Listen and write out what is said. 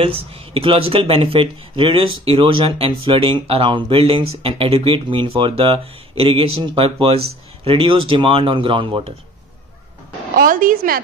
Ecological benefit, reduce erosion and flooding around buildings and adequate mean for the irrigation purpose, reduce demand on groundwater. All these methods.